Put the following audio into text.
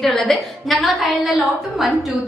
ഉള്ളത്. ഞങ്ങളെ കയ്യിലുള്ള ലോട്ടും 1 2.